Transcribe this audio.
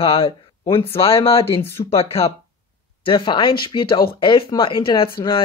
und zweimal den Supercup. Der Verein spielte auch 11-mal international.